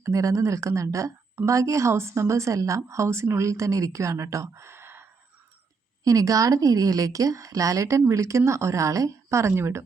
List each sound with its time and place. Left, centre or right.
0.0 s speech: right
6.1 s a woman's voice: right